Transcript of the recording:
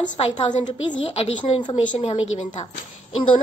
5,000 rupees, ये additional information में हमें गिवन था। इन दोनों।